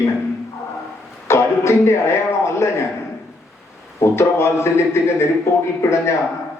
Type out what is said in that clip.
കരുത്തിന്റെ അടയാളമല്ല ഞാൻ. പുത്രവാത്സല്യത്തിന്റെ നെരുപ്പോടിൽ പിടഞ്ഞ.